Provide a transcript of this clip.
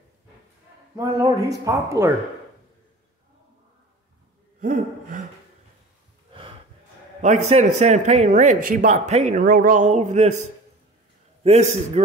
My Lord, he's popular. Like I said, instead of paying rent, she bought paint and wrote all over this. This is